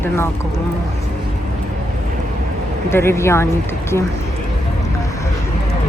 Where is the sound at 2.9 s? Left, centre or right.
Centre.